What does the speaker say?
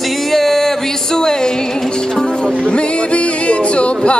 The air is waste. Maybe it's all.